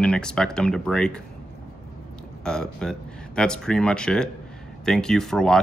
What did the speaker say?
Didn't expect them to break. But that's pretty much it. Thank you for watching.